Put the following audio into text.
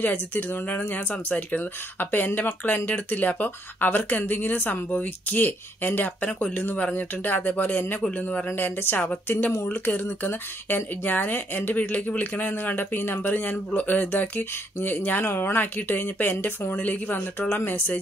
രാജ്യത്തിരുന്നുകൊണ്ടാണ് ഞാൻ സംസാരിക്കുന്നത്. അപ്പോൾ എന്റെ മക്കൾ എന്റെ അടുത്തില്ല. അപ്പോൾ അവർക്ക് എന്തെങ്കിലും സംഭവിക്കുകയെ, എന്റെ അപ്പനെ കൊല്ലുമെന്ന് പറഞ്ഞിട്ടുണ്ട്, അതേപോലെ എന്നെ കൊല്ലുമെന്ന് പറഞ്ഞിട്ടുണ്ട്. എന്റെ ശവത്തിന്റെ മുകളിൽ കയറി നിൽക്കുന്ന ഞാൻ എന്റെ വീട്ടിലേക്ക് വിളിക്കണമെന്ന് കണ്ടപ്പോൾ ഈ നമ്പർ ഞാൻ ഇതാക്കി ഞാൻ ഓണാക്കിയിട്ട് കഴിഞ്ഞപ്പോൾ എന്റെ ഫോണിലേക്ക് വന്നിട്ടുള്ള മെസ്സേജ്.